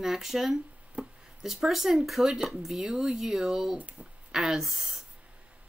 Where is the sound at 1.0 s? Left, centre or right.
Right.